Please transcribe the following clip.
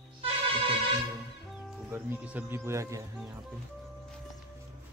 ये सब्जी है, वो गर्मी की सब्जी बोया गया है यहाँ पे।